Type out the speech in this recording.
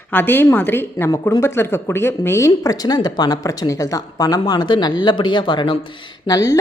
அதே மாதிரி நம்ம குடும்பத்தில் இருக்கக்கூடிய மெயின் பிரச்சனை இந்த பணப்பிரச்சனைகள் தான். பணமானது நல்லபடியாக வரணும், நல்ல.